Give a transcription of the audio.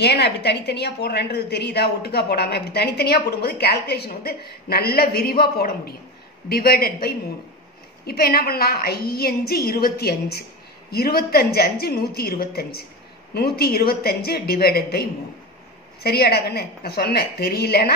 ஏன் நான் இப்படி தனித்தனியாக போடுறேன்றது தெரியுதா? ஒட்டுக்கா போடாமல் இப்படி தனித்தனியாக போடும்போது கால்குலேஷன் வந்து நல்லா விரிவாக போட முடியும். Divided by 3. இப்போ என்ன பண்ணலாம்? ஐயஞ்சு 25, 25 5 125, 125 டிவைடட் பை 3. சரியாடா கண்ணு? நான் சொன்னேன் தெரியலன்னா.